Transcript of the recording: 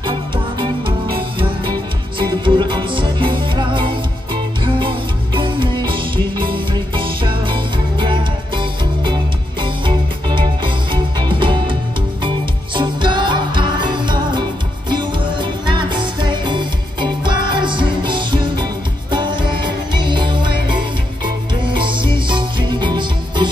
One more flight. See the Buddha on the second floor. Combination rickshaw ride. So go, I know you would not stay. It wasn't true, but anyway, racist dreams.